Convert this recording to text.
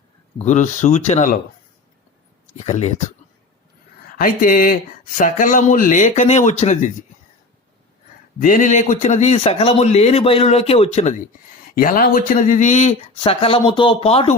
గురు సూచనలో ఇక లేదు. అయితే సకలము లేకనే వచ్చినది ఇది. దేని లేకొచ్చినది? సకలము లేని బయలులోకే వచ్చినది. ఎలా వచ్చినది ఇది? సకలముతో పాటు.